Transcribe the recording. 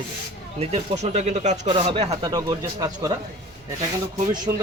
নিচের পোর্শনটা কিন্তু কাজ করা হবে, হাতাটাও গর্জিয়াস কাজ করা। এটা কিন্তু খুবই সুন্দর।